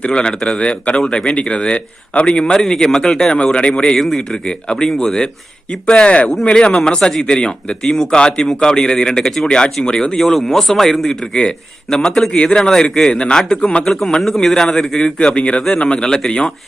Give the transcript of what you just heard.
திருவிழா நடத்துறது, கடவுள்கிட்ட வேண்டிக்கிறது அப்படிங்கிற மாதிரி இன்னைக்கு மக்கள்கிட்ட நம்ம ஒரு நடைமுறையா இருந்துகிட்டு இருக்கு. அப்படிங்கும்போது இப்ப உண்மையிலேயே நம்ம மனசாட்சிக்கு தெரியும், இந்த திமுக அதிமுக அப்படிங்கிறது இரண்டு கட்சிகளுடைய ஆட்சி முறை வந்து எவ்வளவு மோசமா இருந்துகிட்டு இருக்கு, இந்த மக்களுக்கு எதிரானதா இருக்கு, இந்த நாட்டுக்கும் மக்களுக்கும் மண்ணுக்கும் எதிரானதா இருக்கு அப்படிங்கிறது நமக்கு நல்லா தெரியும்.